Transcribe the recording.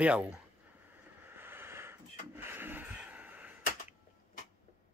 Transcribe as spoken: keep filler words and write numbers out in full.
Materiału.